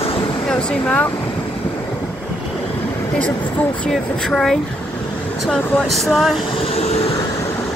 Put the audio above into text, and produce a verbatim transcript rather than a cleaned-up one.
I'll zoom out. Here's a full view of the train. It's going quite slow.